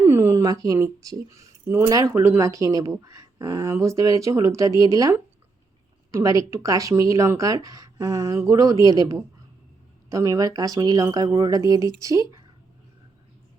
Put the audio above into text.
নুন মাখিয়ে নিচ্ছি, নুন আর হলুদ মাখিয়ে নেব। বুঝতে পেরেছো? হলুদটা দিয়ে দিলাম। এবার একটু কাশ্মীরি লঙ্কার গুঁড়োও দিয়ে দেবো। তো আমি এবার কাশ্মীরি লঙ্কার গুঁড়োটা দিয়ে দিচ্ছি।